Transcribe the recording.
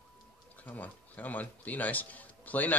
Come on, come on. Be nice. Play nice.